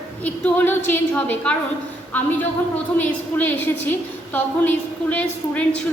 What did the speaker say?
একটু হলেও চেঞ্জ হবে, কারণ আমি যখন প্রথম এই স্কুলে এসেছি তখন স্কুলে স্টুডেন্ট ছিল।